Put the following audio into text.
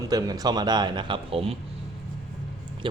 เติมกันเข้ามาได้นะครับผม